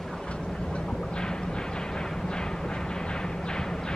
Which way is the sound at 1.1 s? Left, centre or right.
Centre.